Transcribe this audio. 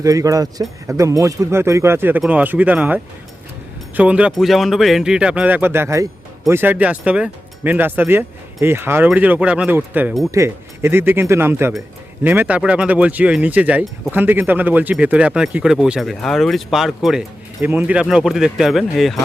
তৈরি করা হচ্ছে, একদম মজবুতভাবে তৈরি করা হচ্ছে যাতে কোনো অসুবিধা না হয়। সো বন্ধুরা, পূজা মণ্ডপের এন্ট্রিটা আপনাদের একবার দেখাই। ওই সাইড দিয়ে আসতে হবে, মেন রাস্তা দিয়ে। এই হাওড়া ব্রিজের ওপরে আপনাদের উঠতে হবে, উঠে এদিক দিয়ে কিন্তু নামতে হবে। নেমে তারপরে আপনাদের বলছি ওই নিচে যাই, ওখান থেকে কিন্তু আপনাদের বলছি ভেতরে আপনারা কী করে পৌঁছাবে। হাওড়া ব্রিজ পার করে এই মন্দির আপনারা ওপর দিয়ে দেখতে পারবেন। এই।